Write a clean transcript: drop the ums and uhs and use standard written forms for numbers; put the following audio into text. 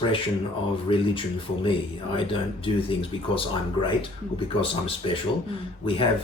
Expression of religion for me. I don't do things because I'm great or because I'm special. We have